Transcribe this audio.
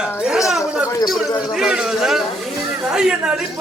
ஏன்னா உன்னை விட்டு விடுவது. நீ நாய் என்ன.